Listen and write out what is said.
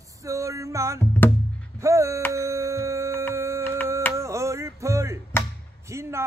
썰만 펄펄.